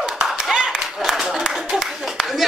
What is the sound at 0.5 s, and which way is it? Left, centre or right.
Applause, centre.